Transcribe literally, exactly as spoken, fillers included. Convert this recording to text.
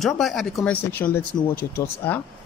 Drop by at the comment section, let's know what your thoughts are.